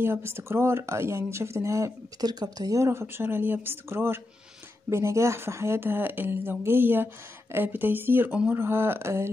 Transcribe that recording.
باستقرار، يعني شافت انها بتركب طيارة فبشارة ليها باستقرار، بنجاح في حياتها الزوجية، بتيسير أمورها.